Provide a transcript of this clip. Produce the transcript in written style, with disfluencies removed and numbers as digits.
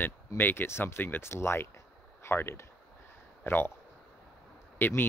Make it something that's light-hearted at all. It means